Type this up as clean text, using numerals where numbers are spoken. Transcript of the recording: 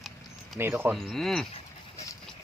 นี่ทุกคน